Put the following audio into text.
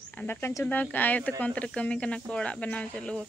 ᱟᱨ ᱫᱟᱠᱟᱧ ᱪᱚᱸᱫᱟ ᱟᱠᱟᱫᱼᱟ, ᱟᱭᱳ ᱛᱟᱠᱚ ᱚᱱᱛᱮ ᱨᱮ ᱠᱟᱹᱢᱤ ᱠᱟᱱᱟ ᱠᱚ, ᱚᱲᱟᱜ ᱵᱮᱱᱟᱣ ᱪᱟᱹᱞᱩ